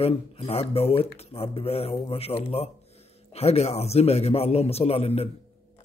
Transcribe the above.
هنعبي اهوت، نعبي بقى اهو ما شاء الله، حاجة عظيمة يا جماعة، اللهم صل على النبي.